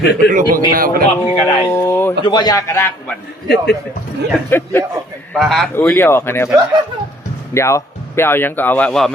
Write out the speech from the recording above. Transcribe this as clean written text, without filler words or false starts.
ลงหน้า รอบนี้ก็ได้ อยู่ว่ายากระดากกูบัด บาด อุ้ยเลี้ยวออกคะแนน เดี๋ยวไปเอาหยังก็เอาว่า